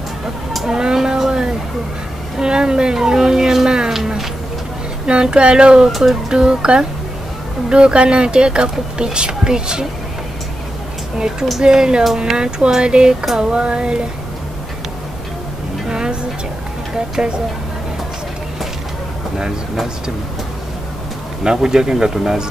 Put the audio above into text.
Maama wange ngamba nnoonya maama, nantwala ku dduuka, nanteeka ku pikipiki ne tugenda, nantwala e Kawaala, nanzija engatto zange. Nazitema, nakuggyako engatto.